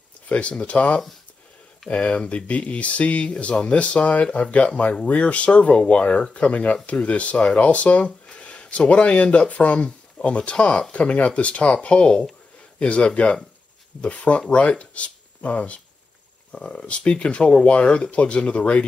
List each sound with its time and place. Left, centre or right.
0.3 s speech: left